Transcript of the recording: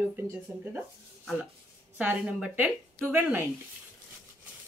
Open చేశాను కదా అలా. Sari number 10, 1290.